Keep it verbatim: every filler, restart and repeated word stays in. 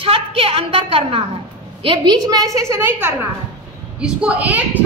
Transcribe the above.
छत के अंदर करना है, ये बीच में ऐसे ऐसे नहीं करना है। इसको एक।